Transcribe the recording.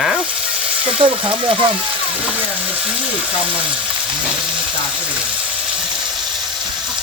ต้องใส่มะขามแม่พร้อม แม่เมื่อกี้กำมัน ตากก็ดี